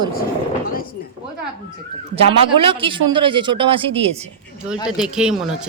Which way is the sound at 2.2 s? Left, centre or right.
Right.